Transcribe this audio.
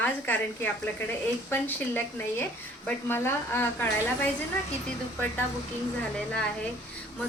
आज, कारण की आपल्याकडे एक पण शिल्लक नाही आहे. बट मला कळायला पाहिजे ना किती दुपट्टा बुकिंग झालेला आहे. मग.